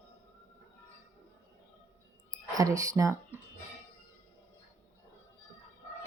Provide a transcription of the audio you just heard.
ಅರಿಶಿನ.